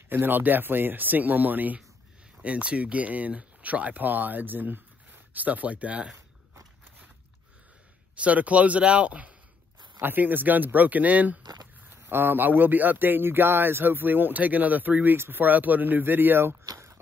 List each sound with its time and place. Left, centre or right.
0.1 s speech: right
8.2 s speech: right
11.9 s speech: right